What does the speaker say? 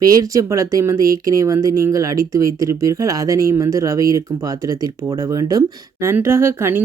பேரிச்சம்பழத்தை வந்து ஏற்கனவே வந்து நீங்கள் அடித்து வைத்திருப்பீர்கள். அதனையும் வந்து ரவை இருக்கும் பாத்திரத்தில் போட வேண்டும். நன்றாக.